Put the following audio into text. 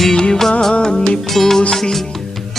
జీవాన్ని పోసి.